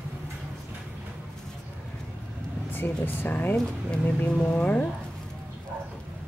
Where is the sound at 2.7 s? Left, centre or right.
Left.